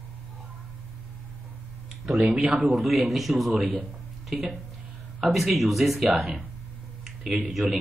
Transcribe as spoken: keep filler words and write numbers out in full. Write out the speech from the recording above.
तो लैंग्वेज यहाँ पे उर्दू या इंग्लिश यूज़ हो रही है, ठीक है। अब इसके यूजेस क्या हैं, ठीक है, जो।